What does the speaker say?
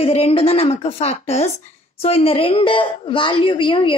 இது ரெண்டும் தான் நமக்கு ஃபேக்டர்ஸ். ஸோ இந்த ரெண்டு வேல்யூவையும்